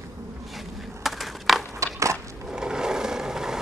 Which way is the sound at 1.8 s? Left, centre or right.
Right.